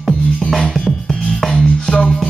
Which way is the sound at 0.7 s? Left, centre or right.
Centre.